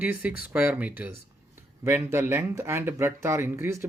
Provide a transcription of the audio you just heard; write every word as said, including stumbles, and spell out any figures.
Six square meters. When the length and breadth are increased.